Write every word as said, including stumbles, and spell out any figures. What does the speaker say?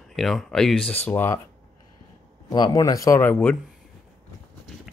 You know, I use this a lot. A lot more than I thought I would.